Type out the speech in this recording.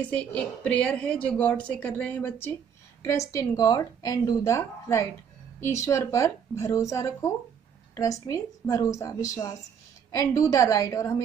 से एक प्रेयर है जो गॉड से कर रहे हैं बच्चे। Trust in God and do the right. ईश्वर पर भरोसा रखो, ट्रस्ट मीन्स भरोसा, विश्वास, and do the right, और हमें।